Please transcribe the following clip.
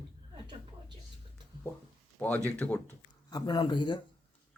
একটা প্রজেক্টে করতো। আপনার নামটা কি?